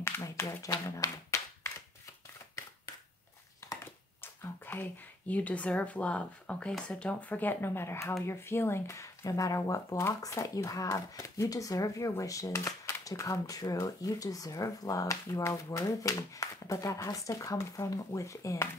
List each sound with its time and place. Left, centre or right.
0.0 s speech: left
0.8 s clapping: left
3.8 s a sound: left
5.3 s speech: centre; by 9.9 s left
9.9 s speech: left
12.5 s speech: left